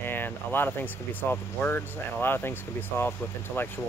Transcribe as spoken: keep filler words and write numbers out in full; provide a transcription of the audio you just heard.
And a lot of things can be solved with words, and a lot of things can be solved with intellectual.